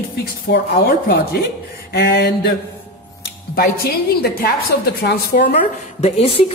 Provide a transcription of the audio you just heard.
Fixed for our project, and by changing the taps of the transformer, the AC